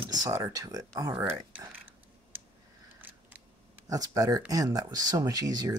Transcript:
To solder to it. All right. That's better, and that was so much easier